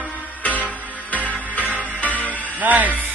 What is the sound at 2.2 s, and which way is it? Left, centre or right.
Music, right.